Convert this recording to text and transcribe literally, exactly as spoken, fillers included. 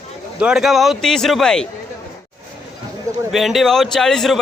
दोडका भाव तीस रुपये. भेंडी भाव चाळीस रुपये.